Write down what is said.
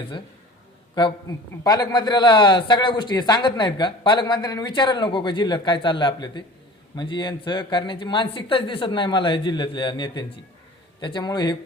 का पालकमंत्र्याला सगळ्या गोष्टी हे सांगत नाहीत का? पालकमंत्र्यांनी विचारायला नको का जिल्ह्यात काय चाललं आपल्या ते? म्हणजे यांचं करण्याची मानसिकताच दिसत नाही मला या जिल्ह्यातल्या नेत्यांची. त्याच्यामुळे हे.